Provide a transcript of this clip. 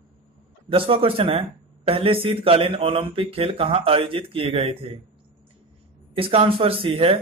10वां question है, पहले शीतकालीन ओलंपिक खेल कहाँ आयोजित किए गए थे? इसका आंसर सी है,